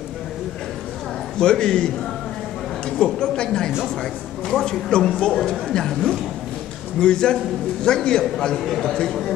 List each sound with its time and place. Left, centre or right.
1.4 s a man's voice: centre
3.0 s a man's voice: centre
7.0 s a man's voice: centre